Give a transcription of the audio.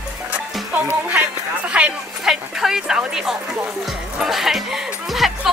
報夢係驅走啲噩夢，唔係。